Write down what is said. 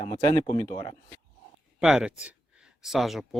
Це не помідора. Перець сажу по.